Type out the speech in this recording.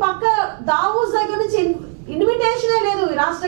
పక్క దావోస్ దగ్గర నుంచి ఇన్విటేషనే లేదు ఈ రాష్ట్ర.